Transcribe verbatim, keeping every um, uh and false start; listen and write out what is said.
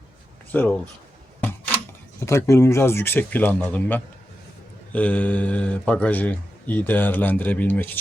Güzel oldu. Yatak bölümünü biraz yüksek planladım ben. Ee, bagajı iyi değerlendirebilmek için.